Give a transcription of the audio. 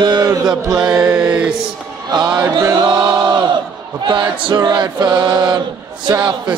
To the place I belong, back to Redfern, South.